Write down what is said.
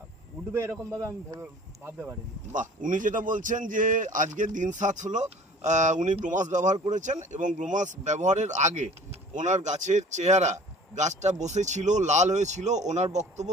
উঠবে এরকমভাবে আমি ভাবতে পারিনি। বাহ, উনি যেটা বলছেন যে আজকে দিন 7 হলো উনি গ্রোমাস ব্যবহার করেছেন এবং গ্রোমাস ব্যবহারের আগে ওনার গাছের চেহারা, গাছটা বসেছিল, লাল হয়েছিল, ওনার বক্তব্য।